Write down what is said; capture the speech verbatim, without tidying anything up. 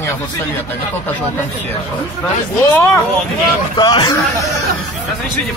Горсовета, а не только жилконсерва. О! Разрешите.